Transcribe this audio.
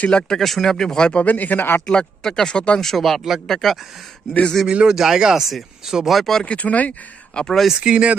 লাখ টাকা শুনে আপনি ভয় পাবেন। এখানে 8 লাখ টাকা শতাংশ বা 8 লাখ টাকা ডিসিমিলের জায়গা আছে। সো ভয় পাওয়ার কিছু নাই। আপনারা স্ক্রিনে।